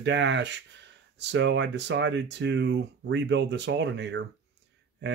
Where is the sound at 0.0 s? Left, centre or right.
Right.